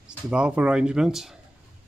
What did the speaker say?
It's the valve arrangement.